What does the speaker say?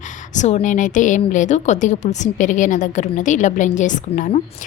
So నేనైతే ఏం లేదు, కొద్దిగా పులుసుని పెరిగే నా దగ్గర ఉన్నది ఇలా బ్లెండ్ చేసుకున్నాను.